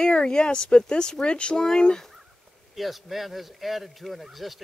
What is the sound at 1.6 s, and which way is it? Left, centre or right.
Speech, centre.